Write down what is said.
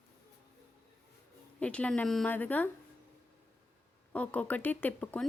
ఇట్లా నెమ్మదిగా ఒక్కొక్కటి తిప్పుకొని.